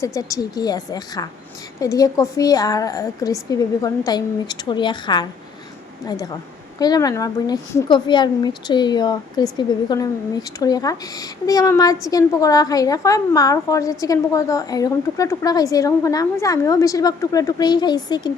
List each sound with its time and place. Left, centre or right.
0.0 s a woman's voice: centre
6.7 s a woman's voice: centre